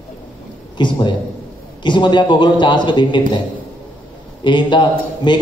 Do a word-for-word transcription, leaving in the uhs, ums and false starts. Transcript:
කිසිම දෙයක්. කිසිම දෙයක් ඔයගොල්ලන්ට chance එක දෙන්නෙත් නැහැ. ඒ හින්දා මේක.